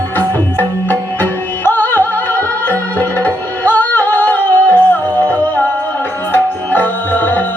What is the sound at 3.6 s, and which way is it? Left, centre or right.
Music, left.